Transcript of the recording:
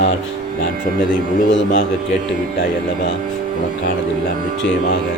நான் சொன்னதை முழுவதுமாக கேட்டுவிட்டாய் அல்லவா? உனக்கானதெல்லாம் நிச்சயமாக.